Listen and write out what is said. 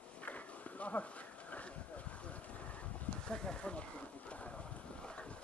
Lag.